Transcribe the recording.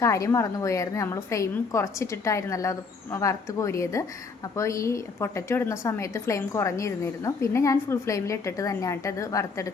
കാര്യം മറന്നുപോയായിരുന്നു. നമ്മൾ ഫ്ലെയിം കുറച്ചിട്ടിട്ടായിരുന്നല്ലോ അത് വറുത്ത് കോരിയത്. അപ്പോൾ ഈ പൊട്ടറ്റോ ഇടുന്ന സമയത്ത് ഫ്ലെയിം കുറഞ്ഞിരുന്നിരുന്നു. പിന്നെ ഞാൻ ഫുൾ ഫ്ലെയിമിൽ ഇട്ടിട്ട് തന്നെയാണ് അത് വറുത്തെടുക്കുന്നത്.